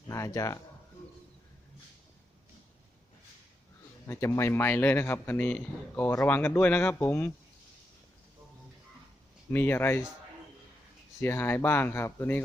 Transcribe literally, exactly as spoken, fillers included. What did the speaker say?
น่าจะ น่าจะใหม่ๆเลยนะครับคันนี้ก็ระวังกันด้วยนะครับผม มีอะไร เสียหายบ้างครับ ตัวนี้